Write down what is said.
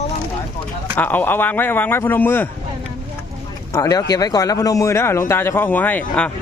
เอาวางไว้เอาวางไว้พนมมือ เดี๋ยวเก็บไว้ก่อนแล้วพนมมือนะหลวงตาจะเคาะหัวให้อ่ะ